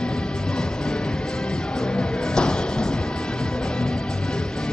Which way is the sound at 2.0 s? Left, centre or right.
Centre.